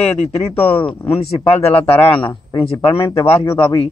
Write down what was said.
Distrito Municipal de La Tarana, principalmente Barrio David.